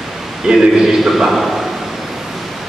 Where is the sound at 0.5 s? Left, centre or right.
Right.